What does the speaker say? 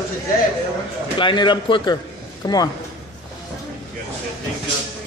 Line it up quicker. Come on.